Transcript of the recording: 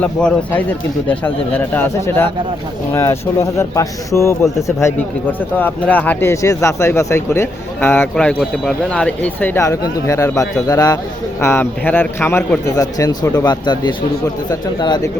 বড় সাইজের কিন্তু দেশাল যে ভেড়াটা আছে সেটা 16,500 বলতেছে ভাই বিক্রি করছে। তো আপনারা হাটে এসে যাচাই বাছাই করে ক্রয় করতে পারবেন। আর এই সাইডে আরও কিন্তু ভেড়ার বাচ্চা, যারা ভেড়ার খামার করতে চাচ্ছেন, ছোট বাচ্চা দিয়ে শুরু করতে চাচ্ছেন, তারা দেখতে।